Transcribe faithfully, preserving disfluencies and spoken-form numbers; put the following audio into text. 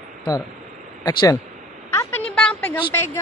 Ntar. Action. Apa nih, Bang? Pegang-pegang.